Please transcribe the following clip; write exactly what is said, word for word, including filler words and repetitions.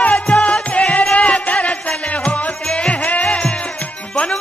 जो तेरे दर्शन होते हैं। वन।